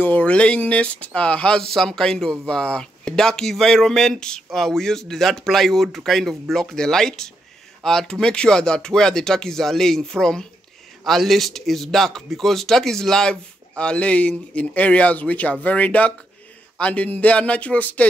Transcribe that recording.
Your laying nest has some kind of dark environment. We used that plywood to kind of block the light to make sure that where the turkeys are laying from, at least is dark, because turkeys love laying in areas which are very dark, and in their natural state.